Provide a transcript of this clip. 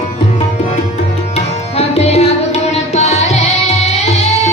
کھبے اوگن پرے۔